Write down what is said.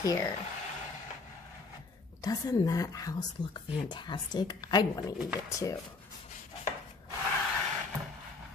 Here. Doesn't that house look fantastic? I'd want to eat it too.